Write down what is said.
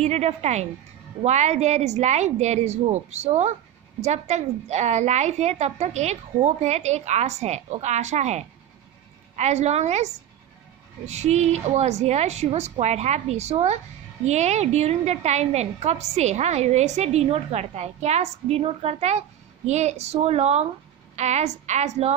Period of time. While there is life, there is hope. So जब तक life है तब तक एक होप है, एक आस है, एक आशा है। As long as she was here, she was quite happy. So ये during the time when, कब से, हाँ, वैसे डिनोट करता है। क्या डिनोट करता है ये? So long as.